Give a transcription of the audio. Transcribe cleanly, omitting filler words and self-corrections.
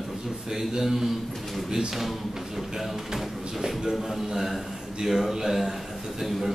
Professor Faden, Professor Beecham, Professor Kern, Professor Sugarman, dear all, thank you very